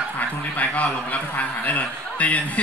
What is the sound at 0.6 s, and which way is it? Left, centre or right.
A man's voice, left.